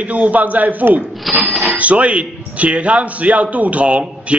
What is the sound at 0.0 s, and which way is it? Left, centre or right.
Speech, right.